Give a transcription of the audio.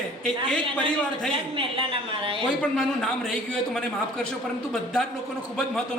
એ એક પરિવાર થઈ મહેલાના મારા. કોઈ પણ માનું નામ રહી ગયું હોય તો મને માફ કરશો, પરંતુ બધા જ લોકોનો ખૂબ જ મહત્વનો.